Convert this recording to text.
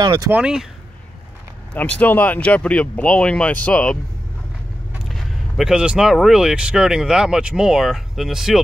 Down to 20. I'm still not in jeopardy of blowing my sub because it's not really excurting that much more than the sealed